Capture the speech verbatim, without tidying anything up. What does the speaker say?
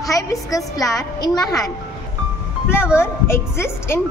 Hibiscus flower in my hand. Flower exists in